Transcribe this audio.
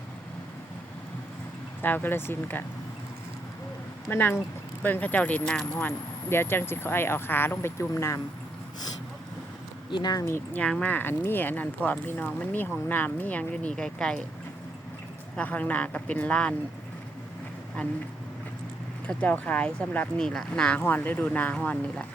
สาวกาฬสินธุ์กะมานั่งเบิ่งเขาเจ้าเล่นน้ำร้อน เดี๋ยวจั่งสิค่อยเอาขาลงไปจุ่มน้ำ อีนางนี่ย่างมา อันมีอันนั้นพร้อมพี่น้อง มันมีห้องน้ำมีหยังอยู่นี่ใกล้ๆ แล้วข้างหน้าก็เป็นร้าน อันเขาเจ้าขายสำหรับนี่ล่ะ หน้าร้อน ฤดูหน้าร้อนนี่ล่ะ